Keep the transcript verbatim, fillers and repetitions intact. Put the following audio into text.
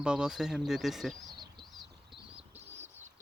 Babası hem dedesi.